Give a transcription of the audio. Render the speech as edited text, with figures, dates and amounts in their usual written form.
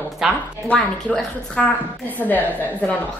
רוצה. וואי, אני כאילו איכשהו צריכה לסדר את זה, זה לא נוח.